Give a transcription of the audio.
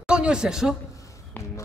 Coño es eso?